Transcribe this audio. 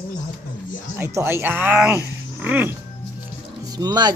Ito ay ang Smudge.